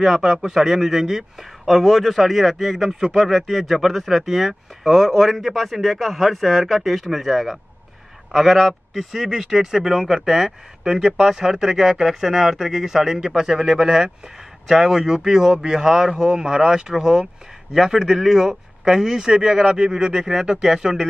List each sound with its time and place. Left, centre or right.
0.0 s speech: centre